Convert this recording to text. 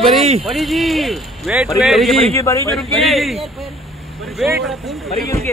परी जी, wait wait, परी जी, परी जी रुकिए, वेट, परी जी रुकिए।